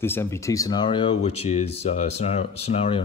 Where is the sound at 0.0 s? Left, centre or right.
Centre.